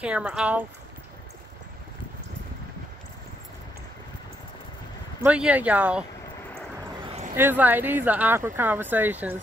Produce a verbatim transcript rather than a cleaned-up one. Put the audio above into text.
Camera off. But yeah, y'all. It's like these are awkward conversations.